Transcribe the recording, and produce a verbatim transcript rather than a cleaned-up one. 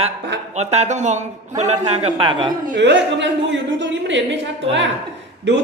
ปาก อ๋อตาต้องมองคนละทางกับปากเหรอ เออกำลังดูอยู่ดูตรงนี้มันเห็นไม่ชัดตัว ดู